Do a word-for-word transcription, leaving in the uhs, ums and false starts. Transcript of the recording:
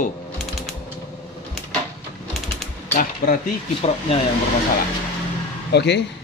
Nah, berarti kipropnya yang bermasalah. Oke.